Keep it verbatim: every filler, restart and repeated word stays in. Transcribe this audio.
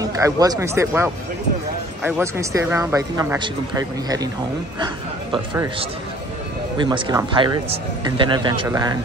I was going to stay, well, I was going to stay around, but I think I'm actually going to probably be heading home. But first, we must get on Pirates and then Adventureland.